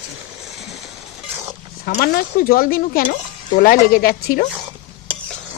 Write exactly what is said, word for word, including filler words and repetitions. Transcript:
সামান্য একটু জল দিনু কেন, তোলায় লেগে যাচ্ছিল।